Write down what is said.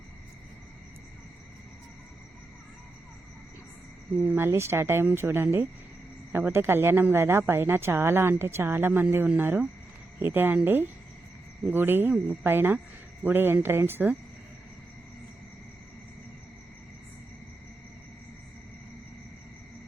మళ్ళీ స్టార్ట్ అయ్యాము చూడండి. కాకపోతే కళ్యాణం కదా, పైన చాలా అంటే చాలా మంది ఉన్నారు. ఇదే అండి గుడి పైన గుడి ఎంట్రన్స్.